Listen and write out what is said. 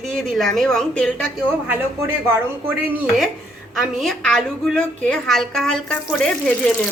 দিয়ে দিলাম এবং তেলটাকেও ভালো করে গরম করে নিয়ে আমি আলুগুলোকে হালকা হালকা করে ভেজে নেব।